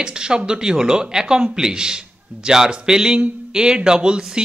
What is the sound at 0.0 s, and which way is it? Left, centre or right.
Speech, centre.